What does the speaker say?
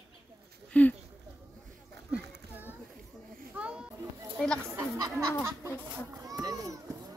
Relax. Ano?